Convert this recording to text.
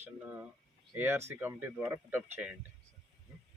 ARC committee ద్వారా put up చేయండి.